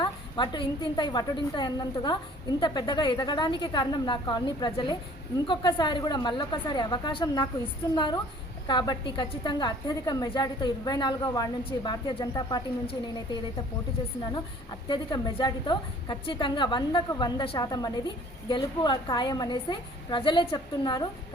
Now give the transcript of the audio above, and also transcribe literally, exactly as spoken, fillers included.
వటు ఇంతింత వటుడింత అన్నంతగా ఇంత పెద్దగా ఎదగడానికి కారణం నా కాలనీ ప్రజలే. ఇంకొకసారి కూడా మళ్ళొక్కసారి అవకాశం నాకు ఇస్తున్నారు కాబట్టి ఖచ్చితంగా అత్యధిక మెజార్టీతో ఇరవై నాలుగో వార్డు నుంచి భారతీయ జనతా పార్టీ నుంచి నేనైతే ఏదైతే పోటీ చేస్తున్నానో అత్యధిక మెజార్టీతో ఖచ్చితంగా వందకు వంద శాతం అనేది గెలుపు ఖాయం అనేసి ప్రజలే చెప్తున్నారు.